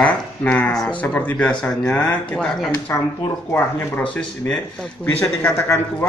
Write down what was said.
Nah, seperti biasanya kita akan campur kuahnya brosis ini. Bisa dikatakan kuah.